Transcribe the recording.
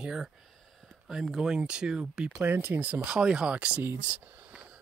Here, I'm going to be planting some hollyhock seeds.